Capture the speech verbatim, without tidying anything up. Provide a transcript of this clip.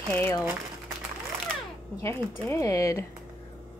Kale. Yeah, he did.